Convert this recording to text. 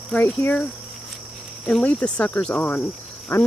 right here and leave the suckers on. I'm